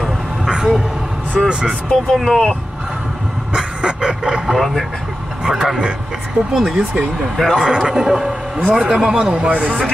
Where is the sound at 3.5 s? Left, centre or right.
Centre.